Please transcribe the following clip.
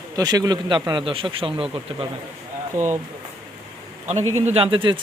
তো সেগুলো কিন্তু আপনারা দর্শক সংগ্রহ করতে পারবেন। তো অনেকে কিন্তু জানতে চেয়েছে।